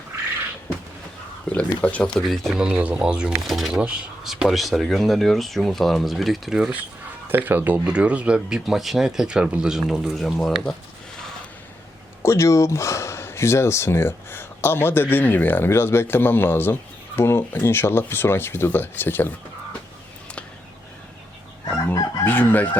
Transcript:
Böyle birkaç hafta biriktirmemiz lazım. Az yumurtamız var. Siparişleri gönderiyoruz. Yumurtalarımızı biriktiriyoruz. Tekrar dolduruyoruz ve bir makineye tekrar bıldırcın dolduracağım bu arada. Kucuğum. Güzel ısınıyor. Ama dediğim gibi yani biraz beklemem lazım. Bunu inşallah bir sonraki videoda çekelim. Yani bunu bir gün.